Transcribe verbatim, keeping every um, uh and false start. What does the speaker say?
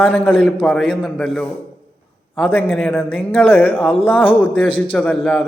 ങ്ങളിൽ പറയുന്നുണ്ടല്ലോ, അതെങ്ങനെയാണ്? നിങ്ങൾ അള്ളാഹു ഉദ്ദേശിച്ചതല്ലാതെ.